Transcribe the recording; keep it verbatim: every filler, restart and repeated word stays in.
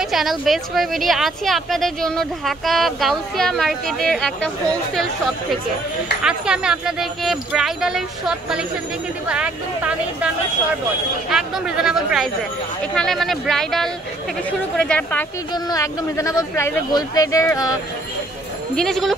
Channel best by BD আছি আপনাদের জন্য ঢাকা গাউসিয়া মার্কেটের একটা হোলসেল শপ থেকে। আজকে আমি আপনাদেরকে ব্রাইডালের সব কালেকশন দেখিয়ে দিব একদম পানির দামে শরবত, একদম রিজনেবল প্রাইসে। এখানে মানে ব্রাইডাল থেকে শুরু করে যারা পার্টির জন্য একদম রিজনেবল প্রাইসে গোল্ড প্লেটের জিনিসগুলো।